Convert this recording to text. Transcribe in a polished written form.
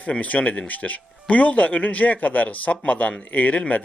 Ve misyon edilmiştir. Bu yolda ölünceye kadar sapmadan, eğrilmeden